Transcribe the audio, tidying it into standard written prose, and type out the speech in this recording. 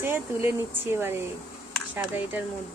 তুলে নিচ্ছি এবারে সাদা এটার মধ্যে।